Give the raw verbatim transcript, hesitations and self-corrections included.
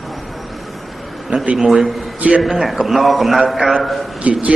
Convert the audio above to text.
នឹងទីមួយជាតិហ្នឹងកំណកំណើតកើតជាជាតិ។